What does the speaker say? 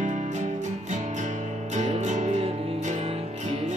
Little Lydia.